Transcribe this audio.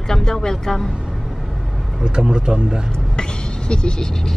Welcome daw, welcome. Welcome Rotonda.